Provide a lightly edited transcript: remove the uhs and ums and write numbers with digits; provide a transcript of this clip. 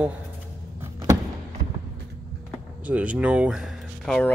So there's no power.